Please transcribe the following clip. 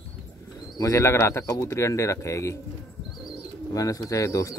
मुझे लग रहा था कबूतरी अंडे रखेगी, तो मैंने सोचा ये दोस्तों।